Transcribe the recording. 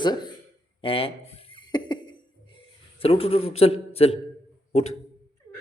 चल उठ उठ उठ, चल चल उठ.